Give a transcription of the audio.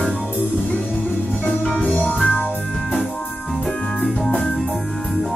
(no speech)